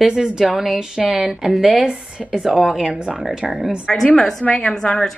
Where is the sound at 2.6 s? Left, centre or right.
Centre.